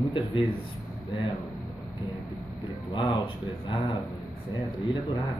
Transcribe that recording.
Muitas vezes, né, quem é intelectual desprezava, etc. E ele adorava.